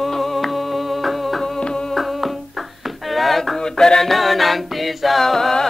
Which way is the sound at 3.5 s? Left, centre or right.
Left.